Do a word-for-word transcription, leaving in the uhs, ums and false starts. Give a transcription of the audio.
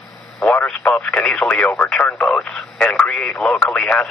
Waterspouts can easily overturn boats and create locally hazardous.